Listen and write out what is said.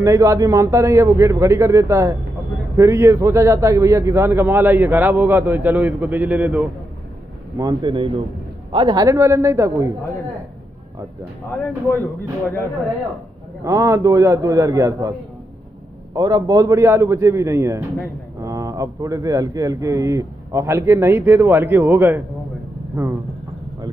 नहीं तो आदमी मानता नहीं है, वो गेट खड़ी कर देता है। फिर ये सोचा जाता है कि भैया किसान का माल है, ये खराब होगा तो चलो इसको बेच लेने दो, मानते नहीं लोग। आज हाईलैंड वाइलैंड नहीं था कोई? अच्छा, हाईलैंड वही होगी 2000। हाँ, 2000 के आसपास। और अब बहुत बढ़िया आलू बचे भी नहीं है। नहीं। हाँ, अब थोड़े से हल्के हल्के ही, और हल्के नहीं थे तो वो हल्के हो गए। हाँ।